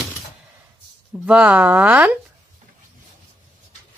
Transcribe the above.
1.